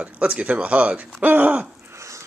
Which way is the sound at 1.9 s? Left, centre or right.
Right.